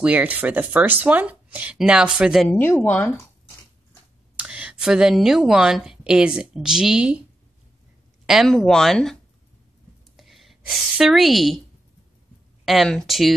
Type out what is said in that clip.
Squared for the first one. Now for the new one is G M1 3 M2.